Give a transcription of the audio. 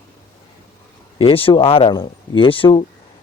യേശു ആരാണ്? യേശു